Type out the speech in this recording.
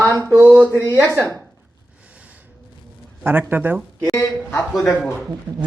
1 2 3 action. আরেকটা দাও। কে হাত কই দেখবো?